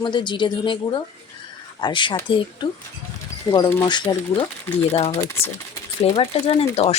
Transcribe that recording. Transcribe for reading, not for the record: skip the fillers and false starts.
মধ্যে জিরে ধনে গুঁড়ো আর সাথে একটু গরম মশলার গুঁড়ো দিয়ে দেওয়া হচ্ছে। ফ্লেভারটা জানেন তো।